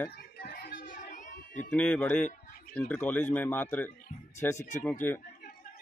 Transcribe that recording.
इतने बड़े inter college में मात्र 6 शिक्षकों के।